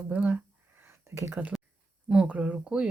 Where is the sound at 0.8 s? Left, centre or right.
Right.